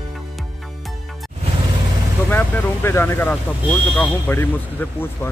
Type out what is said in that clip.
तो मैं अपने रूम पे जाने का रास्ता भूल चुका हूँ, बड़ी मुश्किल से पूछ पाछ।